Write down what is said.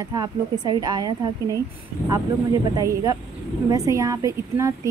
था, आप लोग के साइड आया था कि नहीं, आप लोग मुझे बताइएगा। वैसे यहाँ पे इतना।